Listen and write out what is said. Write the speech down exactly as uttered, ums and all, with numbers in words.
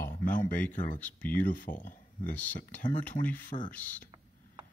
Mount Baker looks beautiful this September twenty-first.